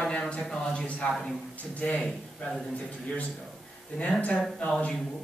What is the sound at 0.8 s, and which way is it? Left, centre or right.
Speech, left.